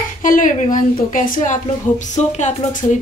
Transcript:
Hello everyone, तो कैसे हो आप लोग? होप सो कि आप लोग सभी।